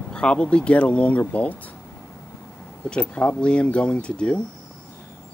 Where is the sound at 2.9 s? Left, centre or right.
Centre.